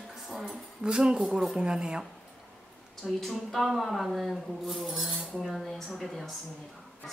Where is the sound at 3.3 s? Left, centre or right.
Centre.